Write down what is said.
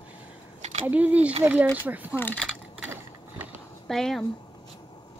I do these videos for fun. Bam.